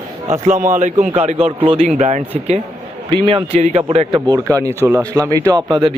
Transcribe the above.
আসসালামু আলাইকুম, কারিগর ক্লোদিং ব্র্যান্ড থেকে প্রিমিয়াম চেরি কাপড়ে একটা বোরকা নিয়ে চলে আসলাম। এটাও আপনাদের।